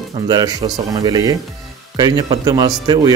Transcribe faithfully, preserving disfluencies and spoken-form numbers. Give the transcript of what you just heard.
അന്താരാഷ്ട്ര സ്വർണ്ണവിലയെ കഴിഞ്ഞ പത്ത് മാസത്തെ ഉയർ.